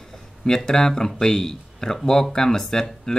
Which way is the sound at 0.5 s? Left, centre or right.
Centre.